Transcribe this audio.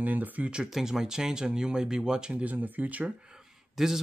In the future, things might change and you might be watching this in the future. This is